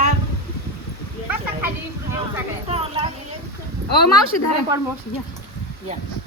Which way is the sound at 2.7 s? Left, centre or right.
Centre.